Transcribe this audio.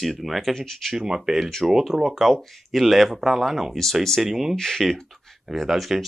Não é que a gente tira uma pele de outro local e leva para lá, não. Isso aí seria um enxerto. Na verdade, o que a gente